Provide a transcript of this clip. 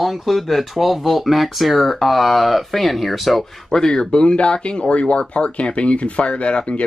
I'll include the 12-volt Maxxair fan here, so whether you're boondocking or you are park camping, you can fire that up and get